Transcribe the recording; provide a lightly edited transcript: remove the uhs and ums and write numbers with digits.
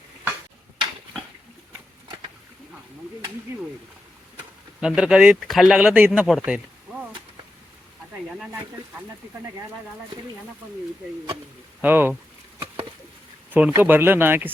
हा, म्हणजे इझी होईल. नंतर कधी खाली लागला तर इथनं फोडता येईल. हो, आता यांना नाही तरी खालना तिकडनं घ्यायला झाला तरी यांना पण इथे येईल. हो, सोंडकं भरलं ना की.